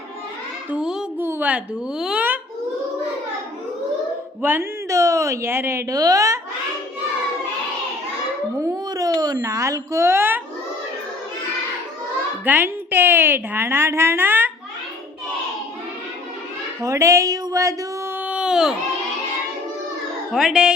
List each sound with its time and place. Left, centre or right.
0.8 s a sound: centre
1.2 s a sound: right
1.5 s a child's voice: centre
4.4 s a woman's voice: right
4.9 s speech: right
5.9 s speech: right
8.7 s speech: right
9.4 s speech: right
12.5 s a woman's voice: right
16.8 s speech: right
18.2 s baby cry: centre
20.3 s speech: centre